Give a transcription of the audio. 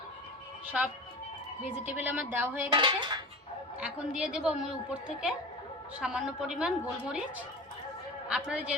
সব ভেজিটেবল আমার দেওয়া হয়ে গেছে। এখন দিয়ে দেবো আমি উপর থেকে সামান্য পরিমাণ গোলমরিচ। আপনারা।